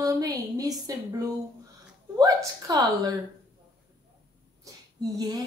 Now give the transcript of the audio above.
Nome, hein? Mr. Blue. What color? Yeah.